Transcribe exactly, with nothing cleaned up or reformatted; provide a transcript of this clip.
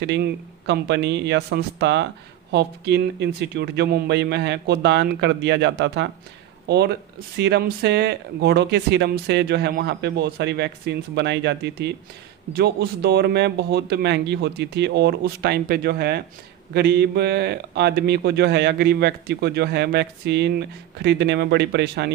Company या संस्था हॉफकिन institute जो मुंबई में है को दान कर दिया जाता था। और सीरम से, घोड़ों के सीरम से जो है वहाँ पे बहुत सारी वैक्सीन्स बनाई जाती थी, जो उस दौर में बहुत महंगी होती थी। और उस टाइम पे जो है गरीब आदमी को जो है या गरीब व्यक्ति को जो है वैक्सीन खरीदने में बड़ी परेशानी।